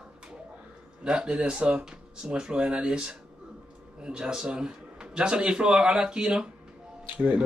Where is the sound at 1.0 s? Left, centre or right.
Right.